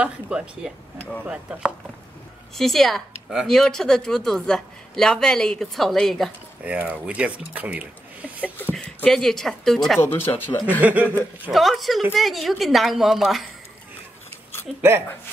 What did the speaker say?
喝果皮，给我倒上。谢谢，你要吃的猪肚子，凉拌了一个，炒了一个。哎呀，我这是可美了。赶紧吃，都吃。我早都想吃了。刚吃了饭，你又给拿个馍馍。来。